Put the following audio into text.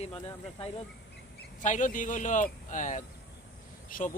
মানে আমরা চাইরো দিক অইলো সবুজ।